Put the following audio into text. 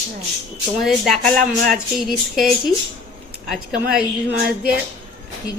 তোমাদের দেখালাম আমরা আজকে ইলিশ খেয়েছি। আজকে আমরা ইলিশ মাছ দিয়ে কী।